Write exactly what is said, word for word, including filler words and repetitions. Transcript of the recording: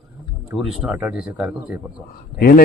టూరిస్టును attract చేసే కార్యక్రమం చేపడతాం. ఏం.